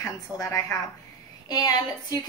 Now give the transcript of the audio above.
Pencil that I have. And so you